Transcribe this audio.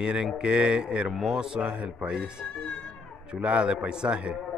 Miren qué hermoso es el país. Chulada de paisaje.